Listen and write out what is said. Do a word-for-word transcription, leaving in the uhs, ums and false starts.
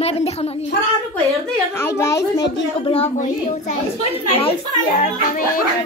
मलाई पनि देखाउनु अलि। छोराहरूको हेर्दै हेर्दै। हाई गाइस, मेरो दिदीको भ्लग हो यो चाहिँ। Like, share, comment.